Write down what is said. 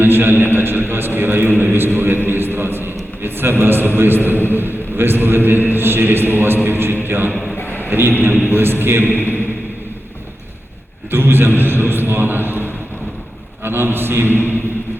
Начальника Черкаської районної військової адміністрації, від себе особисто висловити щирі слова співчуття рідним, близьким, друзям Руслана, а нам всім.